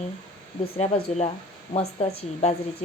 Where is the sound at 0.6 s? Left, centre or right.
Left.